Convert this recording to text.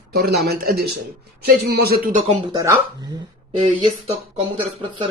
Tournament Edition. Przejdźmy może tu do komputera. Jest to komputer z procesorem.